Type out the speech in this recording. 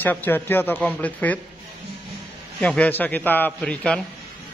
Siap jadi atau complete fit yang biasa kita berikan.